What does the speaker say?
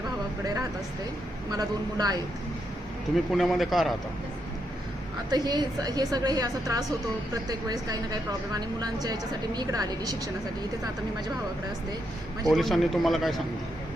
भावाकडे राहत असते. मला दोन मुलं आहेत. तुम्ही पुण्यामध्ये का राहता? आता हे हे सगळे हे असा त्रास होतो प्रत्येक वेळेस, काही ना काही प्रॉब्लेम आणि मुलांच्या याच्यासाठी मी इकडे आलेली शिक्षणासाठी. इथेच आता मी माझ्या भावाकडे असते. पोलिसांनी तुम्हाला काय सांगितलं?